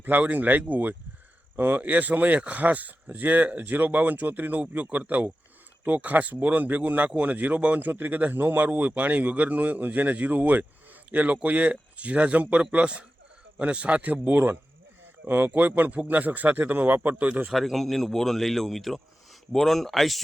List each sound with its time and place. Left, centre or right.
0.0 s speech: right
17.4 s speech: centre